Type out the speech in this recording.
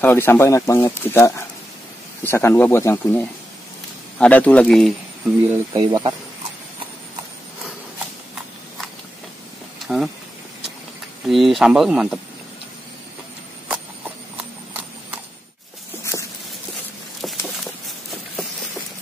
Kalau di sambal enak banget, kita sisakan dua buat yang punya ya. Ada tuh lagi ambil kayu bakar. Di sambal mantep.